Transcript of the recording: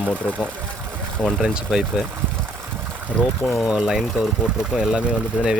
போட்டிருக்கோம். 1.5 inch pipe, ரோப்பும் line cover போட்டிருக்கோம். எல்லாமே வந்து பார்த்தீங்கன்னா.